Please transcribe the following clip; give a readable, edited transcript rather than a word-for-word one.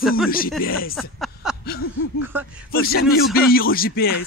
Fou le GPS. Faut jamais obéir au GPS.